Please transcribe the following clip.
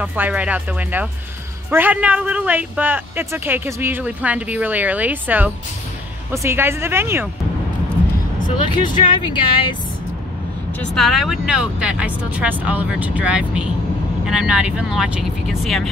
Fly right out the window. We're heading out a little late, but it's okay because we usually plan to be really early, so we'll see you guys at the venue. So look who's driving, guys. Just thought I would note that I still trust Oliver to drive me, and I'm not even watching. If you can see, I'm